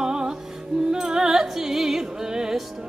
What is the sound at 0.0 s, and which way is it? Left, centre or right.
Music, centre.